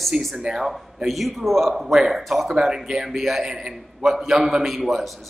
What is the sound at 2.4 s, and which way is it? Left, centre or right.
Speech, right.